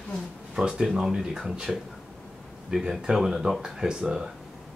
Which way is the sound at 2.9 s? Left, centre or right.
Centre.